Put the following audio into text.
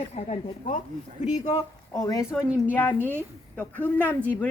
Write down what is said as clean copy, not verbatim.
발간됐고 그리고 외손인 미암이 또 금남집을.